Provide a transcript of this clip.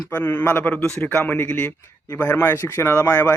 पण मला परत दुसरी कामं निघली. मी बाहेर माझ्या शिक्षणाला माझ्या बाहेर.